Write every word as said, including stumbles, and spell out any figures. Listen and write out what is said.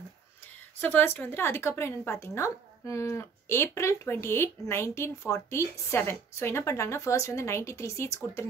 So first வந்துட்டு அதுக்கப்புறம் என்னென்னு பார்த்தீங்கன்னா April twenty eight nineteen forty seven. So என்ன பண்ணுறாங்கன்னா ஃபர்ஸ்ட் வந்து ninety three seeds கொடுத்துருந்தாங்க.